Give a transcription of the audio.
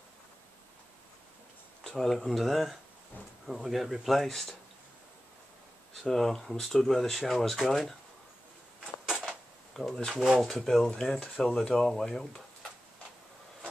Toilet under there, that will get replaced. So I'm stood where the shower's going. Got this wall to build here to fill the doorway up.